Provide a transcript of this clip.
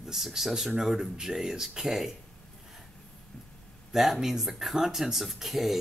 The successor node of J is K. That means the contents of K